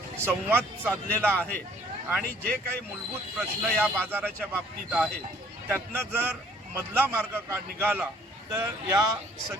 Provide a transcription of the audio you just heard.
संवाद साधलेला आहे आणि जे काही मूलभूत प्रश्न या बाजाराच्या बाबतीत आहेत, त्यातनं जर मधला मार्ग का निघाला तर या.